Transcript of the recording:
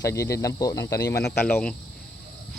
Sa gilid lang po ng taniman ng talong.